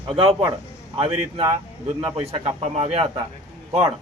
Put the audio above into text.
અગાઉ પણ આવી રીતના દૂધના પૈસા કાપવામાં આવ્યા હતા, પણ.